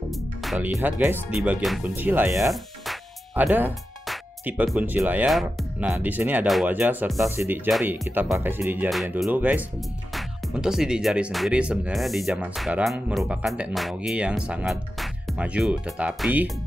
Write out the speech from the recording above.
Kita lihat guys, di bagian kunci layar ada tipe kunci layar. Nah, di sini ada wajah serta sidik jari. Kita pakai sidik jarinya dulu guys. Untuk sidik jari sendiri sebenarnya di zaman sekarang merupakan teknologi yang sangat maju, tetapi